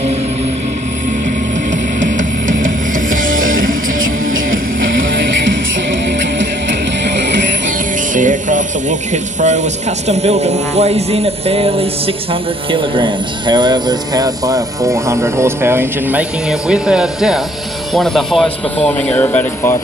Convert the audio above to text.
The aircraft, the Wolfpitts Pro, was custom built and weighs in at barely 600 kilograms. However, it's powered by a 400 horsepower engine, making it without doubt one of the highest performing aerobatic biplanes.